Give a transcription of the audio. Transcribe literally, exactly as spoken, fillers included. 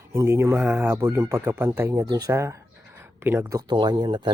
Hindi nyo mahahabol yung pagkapantay niya dun sa pinagduktungan niya na.